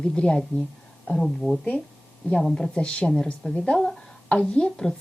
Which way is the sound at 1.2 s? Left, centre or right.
Centre.